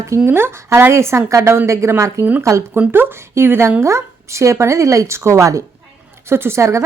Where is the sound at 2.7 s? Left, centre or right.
Right.